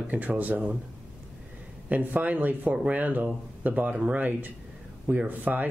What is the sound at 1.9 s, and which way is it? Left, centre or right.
Speech, right.